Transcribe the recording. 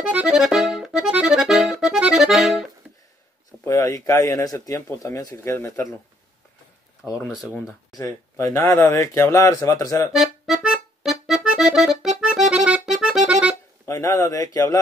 Se puede, ahí cae en ese tiempo también si quieres meterlo. Adorno de segunda. Dice, no hay nada de qué hablar, se va a tercera. No hay nada de qué hablar.